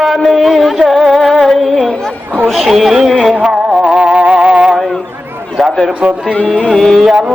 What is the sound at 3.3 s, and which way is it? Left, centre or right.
Music, centre.